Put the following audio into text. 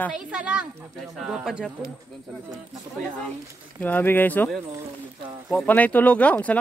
Sa isa lang. Gwapa Japon. Grabe guys oh. Wa pa na itulog ah. Unsa.